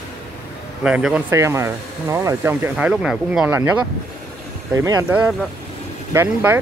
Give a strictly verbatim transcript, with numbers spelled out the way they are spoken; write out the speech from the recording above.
Làm cho con xe mà nó là trong trạng thái lúc nào cũng ngon lành nhất á. Thì mấy anh đã đánh bát.